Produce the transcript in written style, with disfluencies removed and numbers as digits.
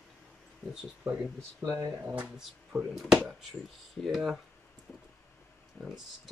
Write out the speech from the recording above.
Let's just plug in display and let's put in a battery here and.